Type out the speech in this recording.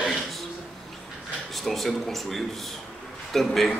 Estão sendo construídos também.